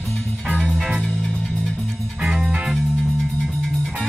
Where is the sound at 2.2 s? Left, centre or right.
Centre.